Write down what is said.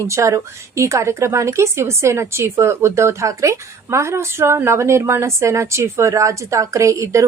ఈ కార్యక్రమానికి శివసేన చీఫ్ ఉద్ధవ్ ఠాక్రే, మహారాష్ట్ర నవనిర్మాణ సేన చీఫ్ రాజ్ ఠాక్రే ఇద్దరు.